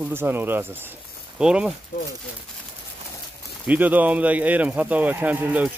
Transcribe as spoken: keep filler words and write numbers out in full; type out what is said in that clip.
Pulni sanaverasiz. To'g'rimi? To'g'ri, to'g'ri. Video davomidagi ayrim xato va kamchiliklar uchun.